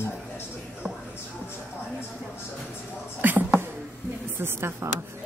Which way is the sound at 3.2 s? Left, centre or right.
Right.